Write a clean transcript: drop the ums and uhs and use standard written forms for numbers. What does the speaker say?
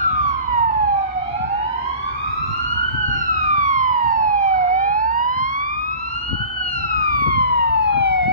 (no speech)